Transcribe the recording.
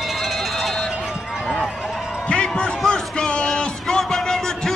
Capers' first goal, scored by number 2.